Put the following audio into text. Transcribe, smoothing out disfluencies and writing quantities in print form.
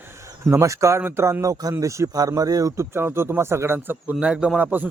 नमस्कार मित्रांनो, खानदेशी फार्मर या यूट्यूब चॅनल तुम्हा सगळ्यांचं पुन्हा एकदा मनापासून.